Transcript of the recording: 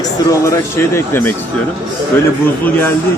Ekstra olarak şey de eklemek istiyorum. Böyle buzlu geldiği